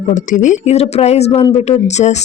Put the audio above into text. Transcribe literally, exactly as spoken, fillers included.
ಕೊಡ್ತೀವಿ. ಇದ್ರ ಪ್ರೈಸ್ ಬಂದ್ಬಿಟ್ಟು ಜಸ್ಟ್.